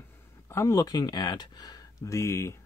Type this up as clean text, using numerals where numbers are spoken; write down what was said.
I'm looking at the